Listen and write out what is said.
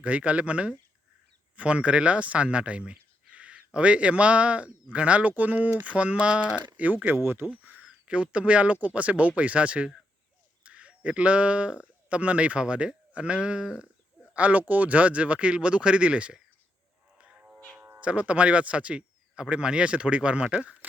ગઈકાલે મને ફોન કરેલા સાંજના ટાઈમે. હવે એમાં ઘણા લોકોનું ફોનમાં એવું કહેવું હતું કે ઉત્તમભાઈ, આ લોકો પાસે બહુ પૈસા છે એટલે તમને નહીં ફાવવા દે અને આ લોકો જજ, વકીલ બધું ખરીદી લેશે. ચલો, તમારી વાત સાચી, આપણે માનીએ છીએ થોડીક વાર માટે.